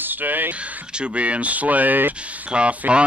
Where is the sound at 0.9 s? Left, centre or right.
Right.